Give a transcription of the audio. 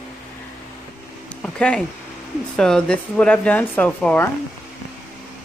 Okay, so this is what I've done so far.